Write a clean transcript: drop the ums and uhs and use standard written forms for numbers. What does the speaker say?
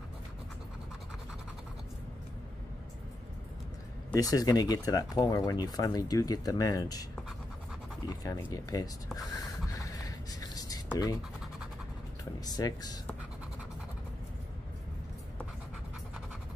This is going to get to that point where when you finally do get the match, you kind of get pissed. 63, 26.